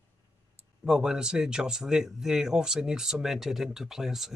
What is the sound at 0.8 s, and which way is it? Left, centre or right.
Speech, centre.